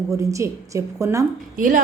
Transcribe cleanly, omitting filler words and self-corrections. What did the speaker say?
గురించి చెప్పుకున్నాం. ఇలా.